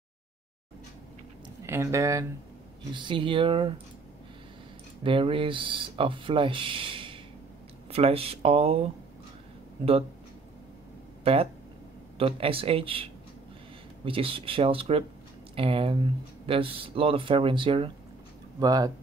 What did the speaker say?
And then you see here there is a flashall dot bat dot sh, which is shell script, and there's a lot of variants here, but